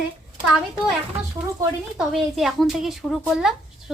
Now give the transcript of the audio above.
তো আমি তো এখনো শুরু করিনি, তবে এই যে এখন থেকে শুরু করলাম।